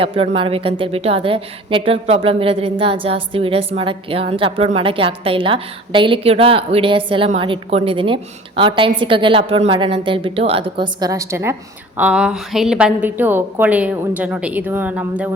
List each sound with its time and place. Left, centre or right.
0.0 s a woman's voice: right; by 15.3 s centre